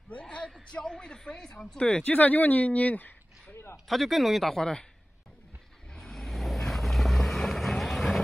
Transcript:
轮胎的胶味的非常重。对，就是因为你，它就更容易打滑的。